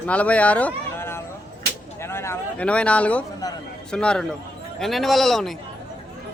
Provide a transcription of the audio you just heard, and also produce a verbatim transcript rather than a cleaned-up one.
నలభై ఆరు ఎనభై నాలుగు సున్నా రెండు. ఎన్నెన్ని వాళ్ళలో ఉన్నాయి?